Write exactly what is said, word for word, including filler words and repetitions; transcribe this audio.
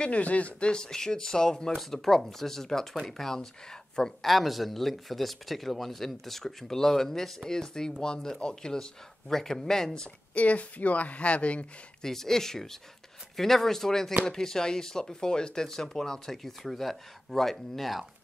Good news is this should solve most of the problems. This is about twenty pounds from Amazon. Link for this particular one is in the description below, and this is the one that Oculus recommends if you are having these issues. If you've never installed anything in the P C I E slot before, it's dead simple, and I'll take you through that right now.